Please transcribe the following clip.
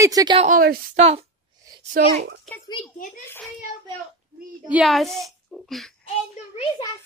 They took out all their stuff. So, because we did this video, but we don't. Yes. And the reason I